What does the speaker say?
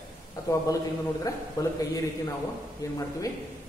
ಅಥವಾ ಬಲಕ್ಕಿಂದ ನೋಡಿದ್ರೆ ಬಲಕ್ಕೆ, ಈ ರೀತಿ ನಾವು ಏನ್ ಮಾಡ್ತೀವಿ?